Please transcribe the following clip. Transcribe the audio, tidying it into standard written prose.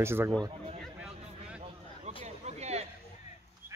Się za głowę.